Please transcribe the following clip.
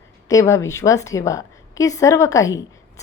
तेव्हा विश्वास ठेवा की सर्व काही.